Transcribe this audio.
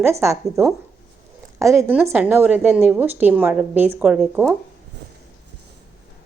ಸಾಕಿದು. ಆದರೆ ಇದನ್ನು ಸಣ್ಣ ಉರಿಯಲ್ಲೇ ನೀವು ಸ್ಟೀಮ್ ಮಾಡಿ ಬೇಯಿಸ್ಕೊಳ್ಬೇಕು.